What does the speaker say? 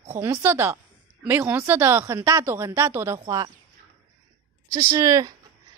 红色的，玫红色的，很大朵很大朵的花。这是。